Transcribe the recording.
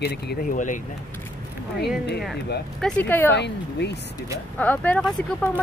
Kayo nagkikita, hiwalay na. Oh, yun nga. Hindi, di ba? You Kasi kayo, find ways, di ba? Oo, pero kasi kung pang